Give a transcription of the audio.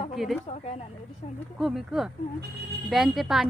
के अरे? कोमीको बिहान चाहिँ पानी।